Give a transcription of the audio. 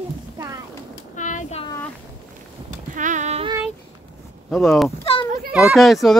Sky. Hi, guys. Hi. Hello. Okay, so.